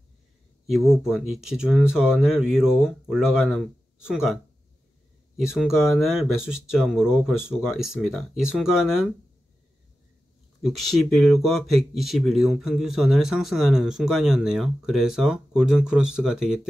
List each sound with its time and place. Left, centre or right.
0.7 s speech: centre
5.4 s speech: centre
10.6 s speech: centre